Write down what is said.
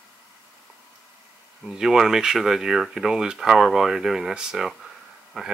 And you do want to make sure that you don't lose power while you're doing this, so I